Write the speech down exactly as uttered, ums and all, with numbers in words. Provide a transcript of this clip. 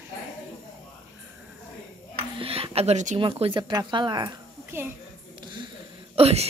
Agora eu tenho uma coisa pra falar. O quê? Hoje.